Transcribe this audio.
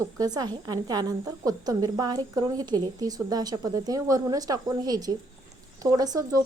सुकंच आहे. आणि त्यानंतर कोथिंबीर बारीक करून घेतलेली तीसुद्धा अशा पद्धतीने वरूनच टाकून घ्यायची. थोडंसं जो.